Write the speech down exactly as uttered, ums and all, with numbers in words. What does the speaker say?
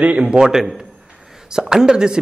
Important. So under this.